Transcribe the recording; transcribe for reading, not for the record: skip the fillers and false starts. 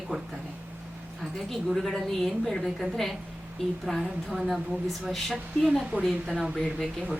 ಕೊಡ್ತಾರೆ. ಹಾಗಾಗಿ ಗುರುಗಳಲ್ಲಿ ಏನು ಬೇಡಬೇಕಂದ್ರೆ ಈ ಪ್ರಾರಬ್ಧವನ್ನು ಭೋಗಿಸುವ ಶಕ್ತಿಯನ್ನು ಕೊಡಿ ಅಂತ ನಾವು ಬೇಡಬೇಕೇ ಹೊರತು.